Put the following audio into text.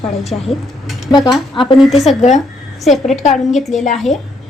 काढायचे आहेत. बघा, आपण इथे सगळं सेपरेट काढून घेतलेलं आहे.